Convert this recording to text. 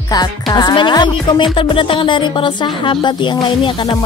kakak. Masih banyak lagi komentar berdatangan dari para sahabat yang lainnya karena